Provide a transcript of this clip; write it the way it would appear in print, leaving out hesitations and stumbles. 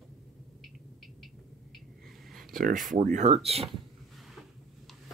So there's 40 hertz.